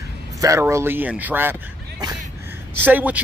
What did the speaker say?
Federally and trap. Say what you